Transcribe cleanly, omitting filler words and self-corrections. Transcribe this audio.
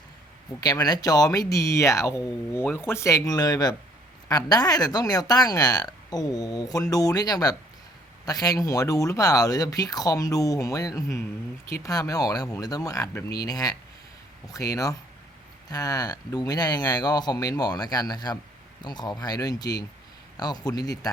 โปรแกรมมันนะจอไม่ดีอ่ะโอ้โหโคตรเซ็งเลยแบบอัดได้แต่ต้องแนวตั้งอ่ะโอ้โหคนดูนี่จะแบบ ตะแคงหัวดูหรือเปล่า หรือจะพลิกคอมดูผมว่าคิดภาพไม่ออกนะครับผมเลยต้องมาอัดแบบนี้นะฮะ โอเคเนาะ ถ้าดูไม่ได้ยังไงก็คอมเมนต์บอกแล้วกันนะครับ ต้องขออภัยด้วยจริงๆแล้วขอบคุณที่ติดตาม